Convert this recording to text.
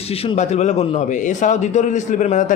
Registration বাতিল বলে গণ্য হবে। এছাড়াও দ্বিতীয় রিলিজ স্লিপের মেধা।